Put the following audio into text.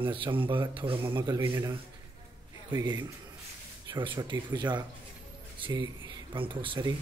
ꯆꯝꯕ ꯊꯧꯔꯝ ꯑꯃꯒ ꯂꯣꯏꯅꯅ ꯑꯩꯈꯣꯏꯒꯤ ꯁꯔꯁꯋꯇꯤ ꯄꯨꯖꯥ ꯁꯤ ꯄꯥꯡꯊꯣꯛꯆꯔꯤ꯫